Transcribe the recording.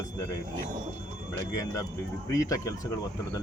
ಇರಲಿ, ಬೆಳಗ್ಗೆಯಿಂದ ವಿಪರೀತ ಕೆಲಸಗಳ ಒತ್ತಡದಲ್ಲಿ.